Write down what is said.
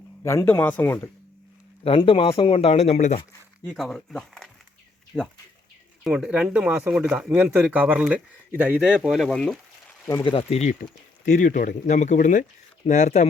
2 മാസം കൊണ്ടാണ് നമ്മളിതാ ഈ കവർ ഇതാ ഇതാ കൊണ്ട് 2 മാസം കൊണ്ട് ഇതാ ഇങ്ങനത്തെ ഒരു കവറിൽ ഇതാ ഇതേപോലെ വന്നു. നമുക്കിതാ തിരിയിട്ടു തുടങ്ങി. നമുക്കിവിടുന്ന് നേരത്തെ.